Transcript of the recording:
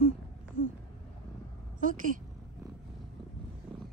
Okay.